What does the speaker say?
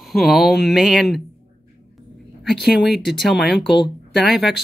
Oh man. I can't wait to tell my uncle that I've actually